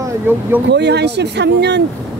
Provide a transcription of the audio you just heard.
거의 한 13년.